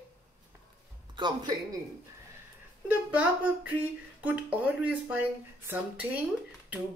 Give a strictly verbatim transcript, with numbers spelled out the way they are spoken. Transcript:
Complaining. The baobab tree could always find something to